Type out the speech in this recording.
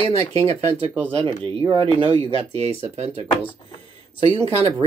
In that King of Pentacles energy. You already know you got the Ace of Pentacles. So you can kind of